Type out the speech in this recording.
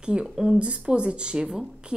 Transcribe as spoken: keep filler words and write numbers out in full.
Que um dispositivo que